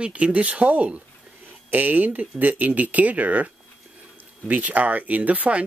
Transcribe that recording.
It in this hole, and the indicator which are in the front.